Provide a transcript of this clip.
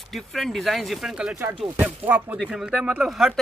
Different design, different colour chart जो होते हैं वो आपको देखने मिलता है। मतलब हर